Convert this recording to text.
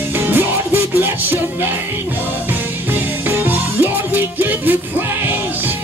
Lord, we bless your name. Lord, we give you praise.